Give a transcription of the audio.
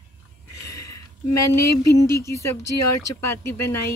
मैंने भिंडी की सब्जी और चपाती बनाई।